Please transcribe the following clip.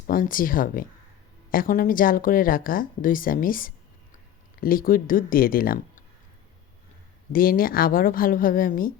Spongy হবে। এখন আমি জাল করে রাখা 2 চামচ লিকুইড দুধ দিয়ে দিলাম। দিয়ে নিয়ে আবারও ভালোভাবে আমি